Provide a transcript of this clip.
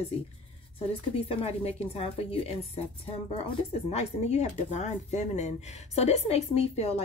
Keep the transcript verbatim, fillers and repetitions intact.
So this could be somebody making time for you in September. Oh, this is nice. And then you have Divine Feminine. So this makes me feel like